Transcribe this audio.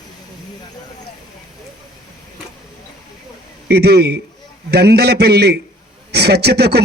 ఇది దండలపల్లి స్వచ్ఛతకు.